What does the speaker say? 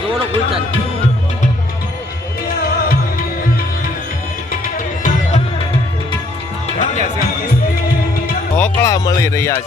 જોવાનું ભૂલતા નહીં. ઢોકળા મળી રહ્યા.